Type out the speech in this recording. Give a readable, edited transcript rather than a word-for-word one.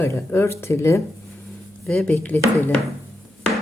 Böyle örtelim ve bekletelim.